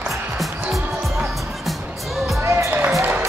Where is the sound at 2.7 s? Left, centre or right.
Right.